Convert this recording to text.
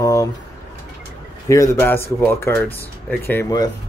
Here are the basketball cards it came with.